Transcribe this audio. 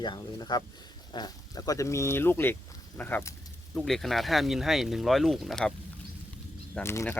อย่างเลยนะครับ แล้วก็จะมีลูกเหล็กนะครับ ลูกเหล็กขนาด 5 มิลให้ 100 ลูกนะครับ ตามนี้นะครับ